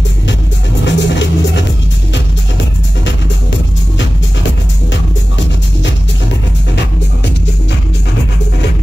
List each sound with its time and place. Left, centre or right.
0.8 s music: left